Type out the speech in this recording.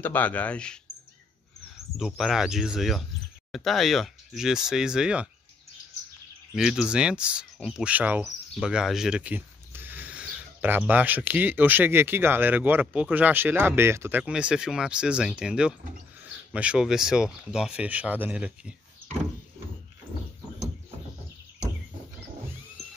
Bagagem do Paradiso aí, ó. Tá aí, ó. G6 aí, ó. 1200. Vamos puxar o bagageiro aqui pra baixo aqui. Eu cheguei aqui, galera, agora há pouco eu já achei ele aberto. Até comecei a filmar pra vocês aí, entendeu? Mas deixa eu ver se eu dou uma fechada nele aqui.